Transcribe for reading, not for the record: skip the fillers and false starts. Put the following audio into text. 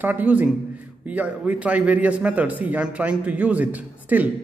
Start using. We try various methods. See, I'm trying to use it still.